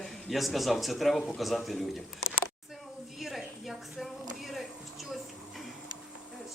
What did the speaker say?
Я сказав, це треба показати людям. Символ віри, як символ віри в щось.